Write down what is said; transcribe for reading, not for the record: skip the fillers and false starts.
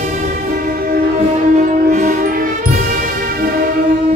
(no speech)